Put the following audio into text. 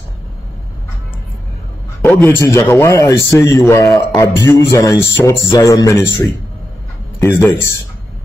Ogechi Njaka, why I say you are abused and I insult Zion Ministry is this.